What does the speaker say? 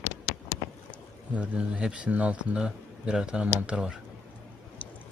Gördüğünüz gibi hepsinin altında birer tane mantar var.